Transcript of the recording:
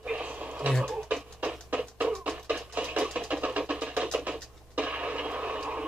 นี่ฮะ